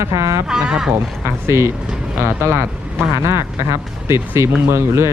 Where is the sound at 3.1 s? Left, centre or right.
Right.